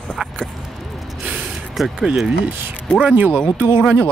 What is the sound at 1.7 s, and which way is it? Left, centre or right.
Speech, centre.